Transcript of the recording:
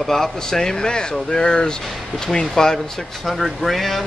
About the same mass. So there's between 500 and 600 grams.